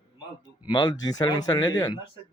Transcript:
Mal bu. Mal cinsel minsel ne diyorsun? Yayınlarsak.